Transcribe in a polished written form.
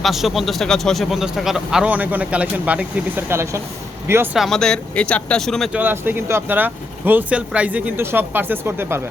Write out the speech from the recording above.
550 টাকা, 650 টাকার আরও অনেক অনেক collection, batik three পিসের কালেকশন। ভিউয়ার্সরা, আমাদের এই চারটা শোরুমে চলে আসলে কিন্তু আপনারা হোলসেল প্রাইসে কিন্তু সব পারচেস করতে পারবেন।